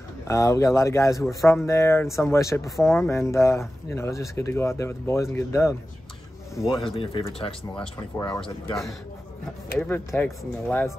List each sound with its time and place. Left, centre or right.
0.3 s a man's voice: centre
6.8 s speech: centre
9.8 s speech: centre